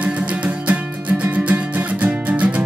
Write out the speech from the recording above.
(no speech)